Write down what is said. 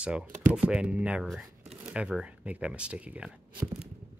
So hopefully I never, ever make that mistake again.